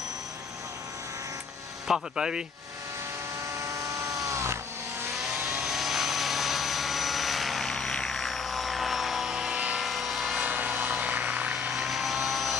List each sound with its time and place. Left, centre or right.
1.9 s speech: centre
3.6 s vehicle: right
5.4 s vehicle: centre
9.8 s helicopter: centre
10.4 s vehicle: right
11.7 s vehicle: centre